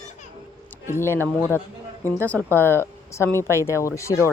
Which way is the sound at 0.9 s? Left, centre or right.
Centre.